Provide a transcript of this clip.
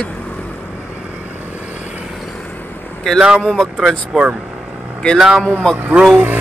Kailangan mo mag-transform. Kailangan mo mag-grow.